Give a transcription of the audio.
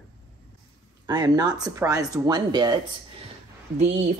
I am not surprised one bit. The